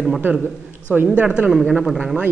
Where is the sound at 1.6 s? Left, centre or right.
Centre.